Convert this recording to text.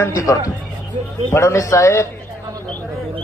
विनंती करतो. फडणवीस साहेब.